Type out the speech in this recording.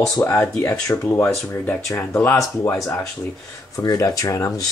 Also add the extra blue eyes from your deck to your hand. The last blue eyes actually from your deck to your hand. I'm just